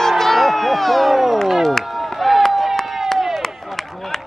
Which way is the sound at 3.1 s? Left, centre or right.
Centre.